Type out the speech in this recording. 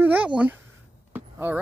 That one. All right.